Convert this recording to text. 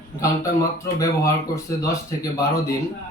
গানটা মাত্র ব্যবহার করছে 10 থেকে 12 দিন।